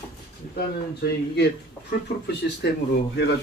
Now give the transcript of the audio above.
일단은 저희 이게 풀프루프 시스템으로 해가지고.